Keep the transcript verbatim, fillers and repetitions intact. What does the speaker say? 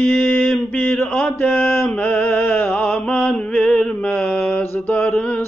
Bir ademe aman vermez darısı.